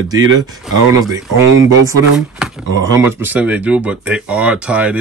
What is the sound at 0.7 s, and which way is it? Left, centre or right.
Speech, centre.